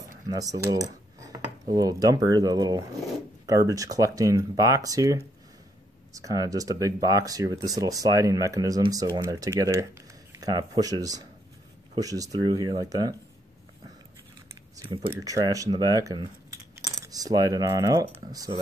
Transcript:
And that's the little dumper, the little garbage collecting box here. It's kind of just a big box here with this little sliding mechanism, so when they're together, it kind of pushes through here like that. So you can put your trash in the back and slide it on out. So